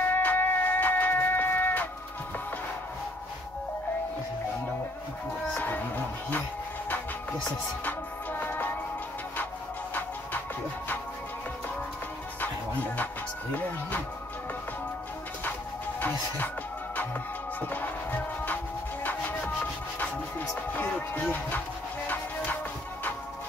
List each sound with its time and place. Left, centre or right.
0.0 s music: left
5.6 s music: left
7.8 s music: left
16.0 s speech: left
16.9 s music: left